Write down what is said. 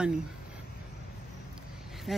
Funny.